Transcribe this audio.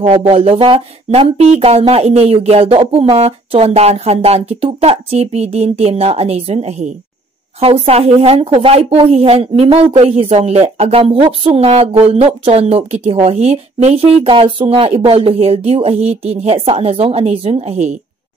Ho bol lova nampi galma ine yu gel do puma chondan khandan kitupta chi pi din temna anei zun a hi. Hausa hi hen khowai po hi hen mimal koi hi zong le agam hop sunga gol nop chon nop kiti ho hi Meitei gal sunga ibol lo hel diu a hi tin he sa na zong anei zun a hi.